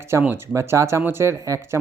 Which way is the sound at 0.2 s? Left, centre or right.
Right.